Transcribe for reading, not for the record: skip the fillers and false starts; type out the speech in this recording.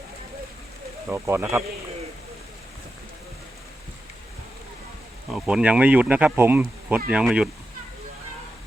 รอก่อนนะครับ ฝนยังไม่หยุดนะครับผมฝนยังไม่หยุด